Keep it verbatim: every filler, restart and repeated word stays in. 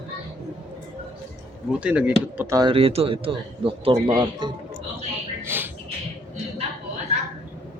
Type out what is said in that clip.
Buti nag-ikot pa tayo rito. Ito, Doctor Martin. Okay. Sige. Mm, tapos?